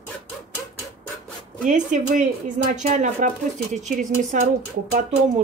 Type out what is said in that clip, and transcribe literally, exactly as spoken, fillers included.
Если вы изначально пропустите через мясорубку, потом